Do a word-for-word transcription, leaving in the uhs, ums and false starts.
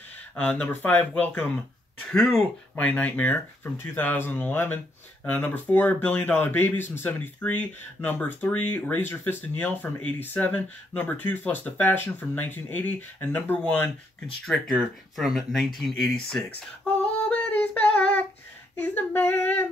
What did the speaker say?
Uh, number five, Welcome to My Nightmare from two thousand eleven. Uh, number four, Billion Dollar Babies from seventy-three. Number three, Razor Fist and Yell from eighty-seven. Number two, Flush the Fashion from nineteen eighty. And number one, Constrictor from nineteen eighty-six. Oh, but he's back. He's the man.